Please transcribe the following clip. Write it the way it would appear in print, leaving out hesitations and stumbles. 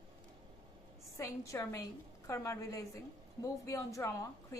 Saint Germain, karma releasing, move beyond drama, create.